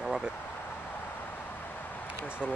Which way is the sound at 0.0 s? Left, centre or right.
Centre.